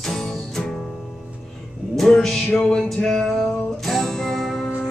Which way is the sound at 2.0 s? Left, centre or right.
Centre.